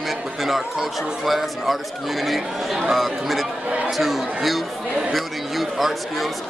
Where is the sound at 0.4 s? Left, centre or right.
Centre.